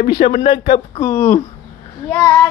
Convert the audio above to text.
Bisa menangkapku. Ya.